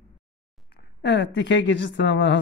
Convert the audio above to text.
Evet, dikey geçiş sınavlarına.